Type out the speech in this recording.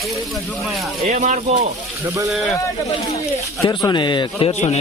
A Marco. 1301, 1300.